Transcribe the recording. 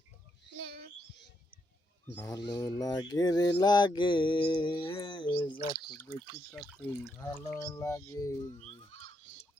ভালো লাগে রে লাগে, যত দেখি ততই ভালো লাগে।